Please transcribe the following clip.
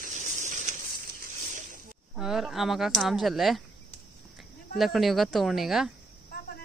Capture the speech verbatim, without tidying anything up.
और आमा का काम चल रहा है लकड़ियों का तोड़ने का।